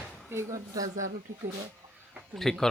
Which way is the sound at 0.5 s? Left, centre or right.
Right.